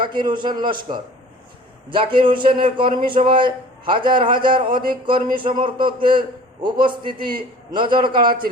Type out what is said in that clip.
জাকির হোসেন লস্কর। জাকির হোসেনের কর্মী সভায় হাজার হাজার অধিক কর্মী সমর্থকদের উপস্থিতি নজর কাড়া ছিল।